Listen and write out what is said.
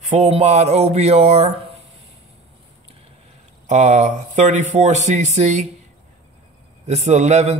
Full mod OBR, 34cc. This is 11